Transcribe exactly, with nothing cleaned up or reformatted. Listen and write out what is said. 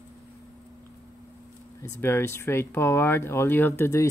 It's very straightforward. All you have to do